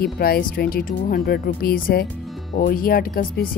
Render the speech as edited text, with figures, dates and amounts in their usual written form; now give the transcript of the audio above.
Price 2200 rupees है। और ये आर्टिकल्स भी।